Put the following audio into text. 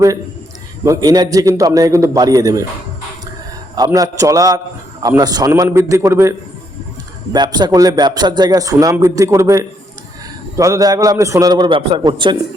এবং এনার্জি কিন্তু আপনাকে কিন্তু বাড়িয়ে দেবে। আপনার চলার, আপনার সম্মান বৃদ্ধি করবে। ব্যবসা করলে ব্যবসার জায়গায় সুনাম বৃদ্ধি করবে। তো হয়তো দেখা গেলো আপনি সোনার উপর ব্যবসা করছেন।